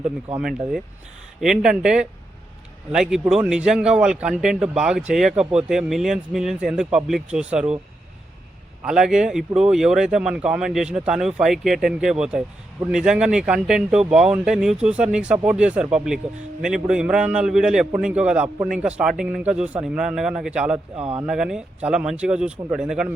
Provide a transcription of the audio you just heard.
ఉంటుంది కామెంట్. అది ఏంటంటే లైక్ ఇప్పుడు నిజంగా వాళ్ళ కంటెంట్ బాగా చేయకపోతే మిలియన్స్ మిలియన్స్ ఎందుకు పబ్లిక్ చూస్తారు? అలాగే ఇప్పుడు ఎవరైతే మన కామెంట్ చేసినా తను 5K 10K పోతాయి. ఇప్పుడు నిజంగా నీ కంటెంట్ బాగుంటే నీవు చూస్తారు, నీకు సపోర్ట్ చేస్తారు పబ్లిక్. నేను ఇప్పుడు ఇమ్రాన్ అన్న వీడియోలు ఎప్పుడు ఇంకో కదా, అప్పుడు ఇంకా స్టార్టింగ్ ఇంకా చూస్తాను. ఇమ్రాన్ అన్నగా నాకు చాలా అన్నగాని చాలా మంచిగా చూసుకుంటాడు. ఎందుకంటే.